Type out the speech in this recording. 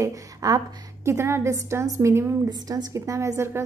आप कितना distance, minimum distance कितना मेजर कर।